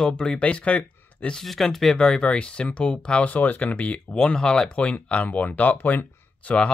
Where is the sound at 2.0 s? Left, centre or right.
Centre.